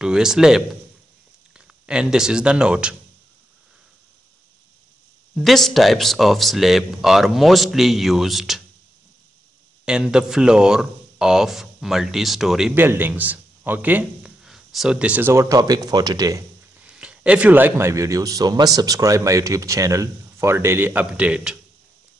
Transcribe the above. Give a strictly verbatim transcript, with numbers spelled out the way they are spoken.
To a slab. And this is the note. These types of slab are mostly used in the floor of multi-story buildings. Okay, so this is our topic for today. If you like my videos, so must subscribe my YouTube channel for daily update.